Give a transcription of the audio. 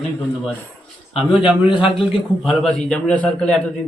অনেক ধন্যবাদ। আমিও জামুরিয়া সার্কেলকে খুব ভালোবাসি। জামুরিয়া সার্কেলে এতদিন।